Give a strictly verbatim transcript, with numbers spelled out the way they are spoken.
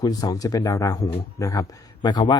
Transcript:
คูณสองจะเป็นดาวราหูนะครับ หมายความว่า